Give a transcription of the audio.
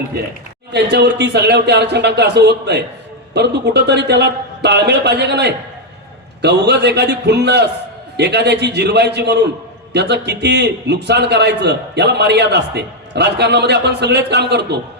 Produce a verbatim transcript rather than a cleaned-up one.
आहे. त्यांच्यावरती सगळ्यावरती आरक्षण टाकतो असं होत नाही, परंतु कुठंतरी त्याला ताळमेळ पाहिजे का नाही? का उगाच एखादी खुन्नस एखाद्याची जिरवायची म्हणून त्याचं किती नुकसान करायचं, याला मर्यादा असते. राजकारणामध्ये आपण सगळेच काम करतो.